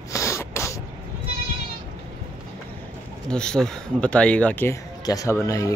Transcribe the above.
दोस्तों बताइएगा कि कैसा बना ये।